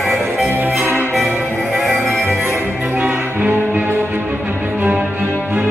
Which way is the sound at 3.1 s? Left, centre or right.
Right.